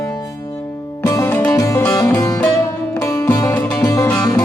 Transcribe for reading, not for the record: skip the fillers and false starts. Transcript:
(no speech)